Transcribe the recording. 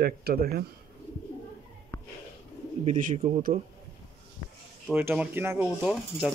একটা দেখেন বিদেশি কবুতর। তো এটা আমার কিনা কবুতর।